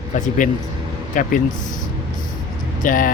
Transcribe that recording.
ก็เป็น